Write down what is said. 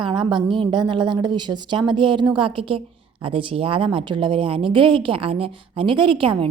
കാണാൻ ഭംഗിയുണ്ട് എന്നുള്ളത് അങ്ങോട്ട് വിശ്വസിച്ചാൽ മതിയായിരുന്നു കാക്കയ്ക്ക്. അത് ചെയ്യാതെ മറ്റുള്ളവരെ അനുകരിക്കാൻ വേണ്ടി.